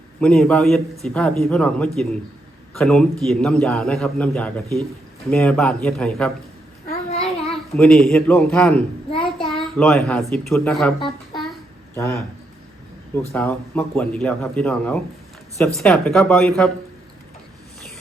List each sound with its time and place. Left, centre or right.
0.2 s speech: centre
6.8 s a sound: centre
7.8 s speech: centre
9.0 s child singing: centre
9.5 s speech: centre
11.0 s a sound: centre
11.9 s speech: centre
13.3 s speech: centre